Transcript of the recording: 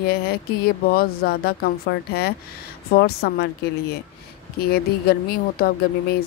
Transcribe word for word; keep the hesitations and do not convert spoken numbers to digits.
यह है कि ये बहुत ज़्यादा कंफर्ट है फॉर समर के लिए, कि यदि गर्मी हो तो आप गर्मी में।